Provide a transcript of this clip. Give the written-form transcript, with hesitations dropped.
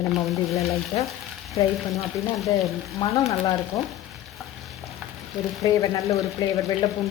நம்ம வந்து இதில் லைட்டாக ஃப்ரை பண்ணோம் அப்படின்னா அந்த மணம் நல்லாயிருக்கும். ஒரு ஃப்ளேவர், நல்ல ஒரு ஃப்ளேவர். வெள்ளைப்பூண்டு.